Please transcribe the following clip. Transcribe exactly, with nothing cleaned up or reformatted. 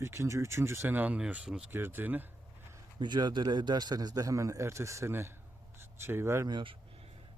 İkinci, üçüncü sene anlıyorsunuz girdiğini. Mücadele ederseniz de hemen ertesi sene şey vermiyor.